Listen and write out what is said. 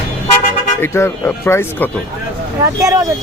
এটার প্রাইস কত? 13,000।